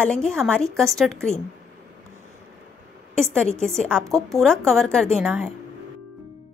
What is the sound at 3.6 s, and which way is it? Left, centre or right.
A woman's voice, centre.